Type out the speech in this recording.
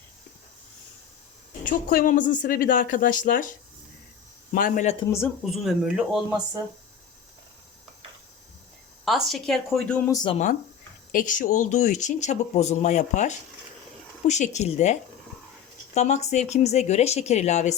Çok koymamızın sebebi de arkadaşlar marmelatımızın uzun ömürlü olması. Az şeker koyduğumuz zaman ekşi olduğu için çabuk bozulma yapar. Bu şekilde damak zevkimize göre şeker ilavesi.